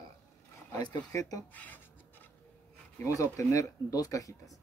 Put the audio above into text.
A este objeto y vamos a obtener dos cajitas.